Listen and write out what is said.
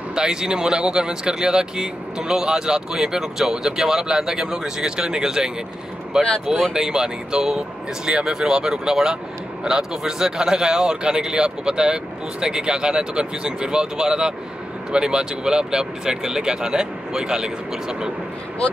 ताई जी ने मोना को कन्विंस कर लिया था कि तुम लोग आज रात को यहीं पे रुक जाओ, जबकि हमारा प्लान था कि हम लोग ऋषिकेश के लिए निकल जाएंगे, बट वो नहीं मानी, तो इसलिए हमें फिर वहाँ पे रुकना पड़ा। रात को फिर से खाना खाया और खाने के लिए आपको पता है पूछते हैं कि क्या खाना है, तो कंफ्यूजिंग फिर वह दोबारा था, तो मैंने हिमांशु को बोला अपने आप डिसाइड कर ले क्या खाना है, वही खा लेंगे सबको सब लोग। वो।